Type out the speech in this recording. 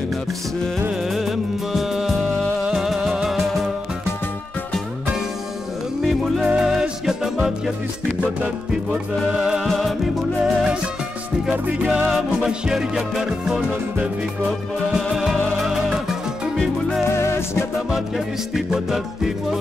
Ένα ψέμα. Μη μου λες για τα μάτια της τίποτα, τίποτα. Μη μου λες, στην καρδιά μου μαχαίρια καρφώνονται δίκοπα. Μη μου λες για τα μάτια της τίποτα, τίποτα.